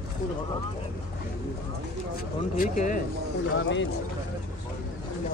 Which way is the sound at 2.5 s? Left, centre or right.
Left.